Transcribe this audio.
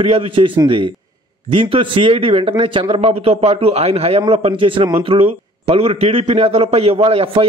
ఫిర్యాదు చేసింది. దీంతో సిఐడి వెంటనే చంద్రబాబుతో పాటు ఆయన హయాంలో పనిచేసిన మంత్రులు, పలువురు టీడీపీ నేతలపై ఇవాళ ఎఫ్ఐఆర్.